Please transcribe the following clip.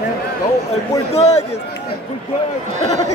No, el Bulldog. El Bulldog.